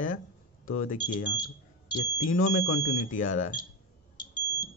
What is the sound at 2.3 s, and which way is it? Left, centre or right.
A man's voice, left.